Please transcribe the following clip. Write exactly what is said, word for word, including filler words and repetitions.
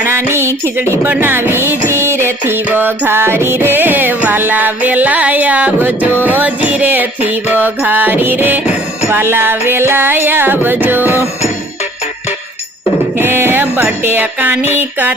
ચણાની ખીચડી બનાવી, જીરેથી વઘારી રે, વાલા વેલા આવજો. જીરેથી વઘારી રે, વાલા વેલા આવજો. હે બટેકાની.